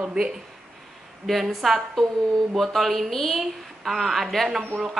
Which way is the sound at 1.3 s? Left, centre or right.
Centre.